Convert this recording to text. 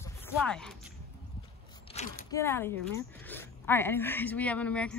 Fly. Get out of here, man. All right, anyways, we have an American.